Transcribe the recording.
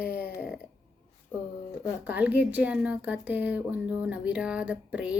ಕಾಲ್ಗೆಜ್ಜೆ ಅನ್ನೋ ಕತೆ ಒಂದು ನವಿರಾದ.